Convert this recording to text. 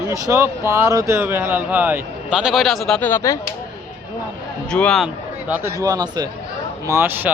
200 পার হতে হবে হেলাল ভাই। দাঁতে কয়টা আছে? দাঁতে দাঁতে জুয়ান, দাঁতে জুয়ান আছে। মাশা।